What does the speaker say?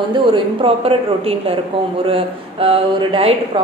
வந்து ஒரு இம்ப்ராப்பர் ரொட்டீனில் இருக்கும், ஒரு டயட்.